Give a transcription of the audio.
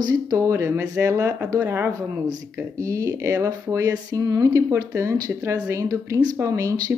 Compositora, mas ela adorava música e ela foi assim muito importante, trazendo principalmente